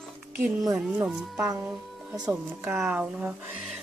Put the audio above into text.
กลิ่นเหมือนขนมปังผสมกาวนะคะ